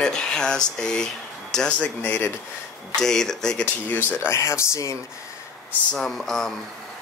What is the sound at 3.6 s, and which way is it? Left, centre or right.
Speech, left.